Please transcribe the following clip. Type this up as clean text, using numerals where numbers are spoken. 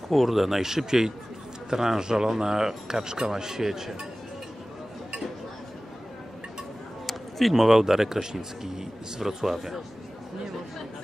Kurde, najszybciej tranżolona kaczka na świecie. Filmował Darek Kraśnicki z Wrocławia.